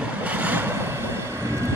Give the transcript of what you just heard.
(no speech)